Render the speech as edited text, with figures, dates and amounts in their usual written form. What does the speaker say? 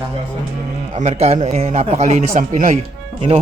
Amerikano eh napakalinis ng Pinoy.